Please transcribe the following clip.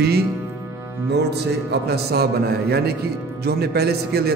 B note से अपना सा बनाया, यानी कि जो हमने पहले स्केल लिया।